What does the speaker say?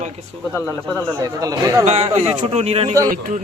বা এই যে ছোট নিড়ানি একটু।